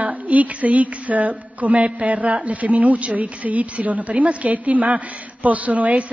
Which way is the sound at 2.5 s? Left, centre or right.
Right.